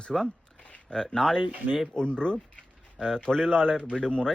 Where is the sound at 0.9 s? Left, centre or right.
Centre.